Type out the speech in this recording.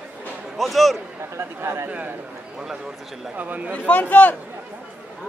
बहुत जोर। टकला दिखा रहा है। बोलना जोर से चिल्ला। इरफान सर।